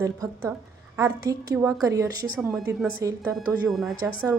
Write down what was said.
फक्त आर्थिक किंवा करिअरशी संबंधित नसेल, तर तो जीवनाच्या सर्व.